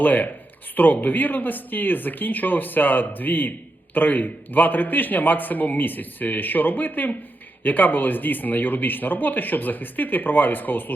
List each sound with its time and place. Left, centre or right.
0.0 s speech: left